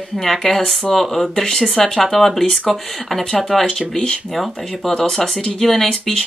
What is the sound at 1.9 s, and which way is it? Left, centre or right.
Speech, centre.